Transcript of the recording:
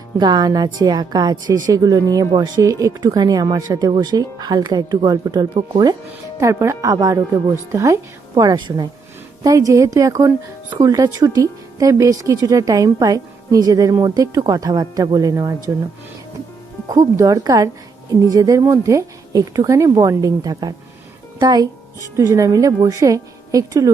গান আছে, আঁকা আছে, সেগুলো নিয়ে বসে একটুখানি আমার সাথে বসে হালকা একটু গল্প টল্প করে তারপর আবার ওকে বসতে হয় পড়াশোনায়। তাই যেহেতু এখন স্কুলটা ছুটি, তাই বেশ কিছুটা টাইম পায় নিজেদের মধ্যে একটু কথাবার্তা বলে নেওয়ার জন্য। খুব দরকার নিজেদের মধ্যে একটুখানি বন্ডিং থাকার। তাই দুজনে মিলে বসে একটু।